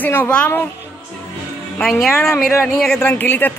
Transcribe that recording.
Si nos vamos mañana, mira la niña que tranquilita está.